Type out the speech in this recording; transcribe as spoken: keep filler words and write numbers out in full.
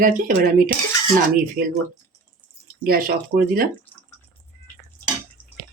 গেছে, এবার আমি এটা নামিয়ে ফেলবো। গ্যাস অফ করে দিলাম।